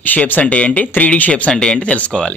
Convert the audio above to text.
Shapes అంటే ఏంటి, 3D shapes అంటే ఏంటి తెలుసుకోవాలి.